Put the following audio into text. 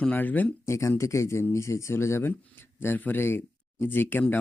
আসবে, এখান থেকে এই যে নিচে চলে যাবেন, তারপরে জিক্যাম।